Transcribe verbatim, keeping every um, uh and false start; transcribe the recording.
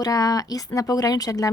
Która jest na pograniczu jak dla